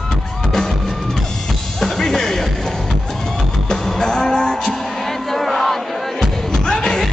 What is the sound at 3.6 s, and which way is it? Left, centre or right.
Music, centre.